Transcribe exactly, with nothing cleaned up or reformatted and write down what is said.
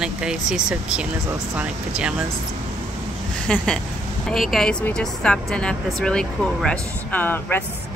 Guys, he's so cute in his little Sonic pajamas. Hey guys, we just stopped in at this really cool rest, uh, rest.